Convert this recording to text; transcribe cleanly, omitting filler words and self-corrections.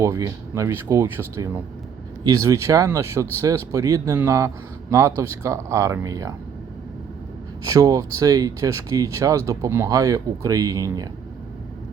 На військову частину. І звичайно, що це споріднена натовська армія, що в цей тяжкий час допомагає Україні.